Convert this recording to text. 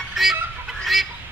(no speech)